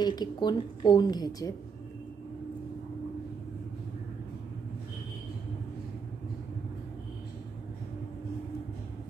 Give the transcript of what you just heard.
एक एक कोन ओवून घ्यायचे.